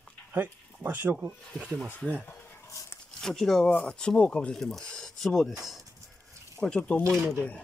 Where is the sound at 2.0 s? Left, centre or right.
Centre.